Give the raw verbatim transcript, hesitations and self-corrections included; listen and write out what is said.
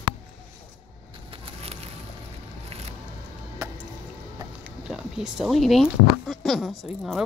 Good job. He's still eating, so he's not over.